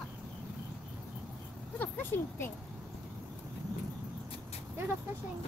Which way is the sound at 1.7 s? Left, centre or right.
Left.